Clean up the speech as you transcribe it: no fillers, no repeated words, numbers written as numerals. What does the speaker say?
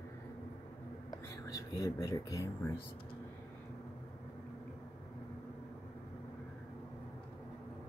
Man, I wish we had better cameras.